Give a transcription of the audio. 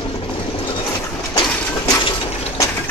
(no speech)